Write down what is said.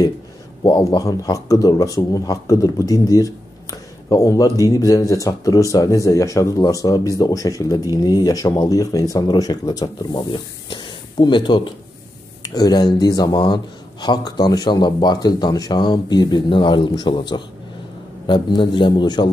Bu Allahın haqqıdır, Rəsulunun haqqıdır, bu dindir. Və onlar dini bizə necə çatdırırsa, necə yaşadırlarsa, biz də o şəkildə dini yaşamalıyıq və insanlara o şəkildə çatdırmalıyıq. Bu metod öyrənildiyi zaman haqq danışanla batil danışan bir-birindən ayrılmış olacaq. Rəbbimdən diləyim odur ki, Allah